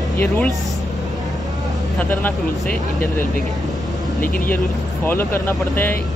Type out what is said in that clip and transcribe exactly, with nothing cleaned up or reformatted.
ये रूल्स खतरनाक रूल्स है इंडियन रेलवे के, लेकिन ये रूल फॉलो करना पड़ता है।